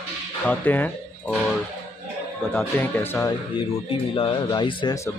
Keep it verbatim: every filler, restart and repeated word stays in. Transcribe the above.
खाते हैं और बताते हैं कैसा है। ये रोटी मिला है, राइस है, सब।